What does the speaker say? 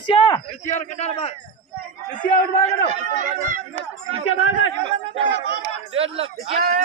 1.5 lakh.